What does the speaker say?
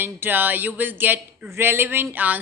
And you will get relevant answers.